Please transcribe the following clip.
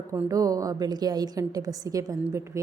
ಮಾಡಿಕೊಂಡು ಬೆಳಗ್ಗೆ 5 ಗಂಟೆ ಬಸ್ಸಿಗೆ ಬಂದುಬಿಟ್ವಿ.